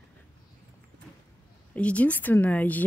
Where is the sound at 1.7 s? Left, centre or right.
Centre.